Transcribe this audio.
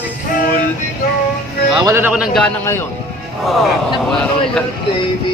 Full. Wala na ako ng gana ngayon. Wala na ako ng gana.